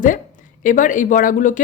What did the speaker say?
এবার এই বড়াগুলোকে।